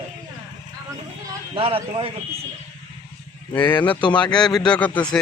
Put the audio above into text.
না না, তোমাকে করতেছি না। এখানে তোমাকে ভিডিও করতেছে।